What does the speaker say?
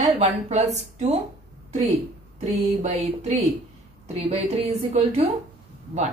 1 plus 2 3, 3 by 3, 3 by 3 is equal to 1.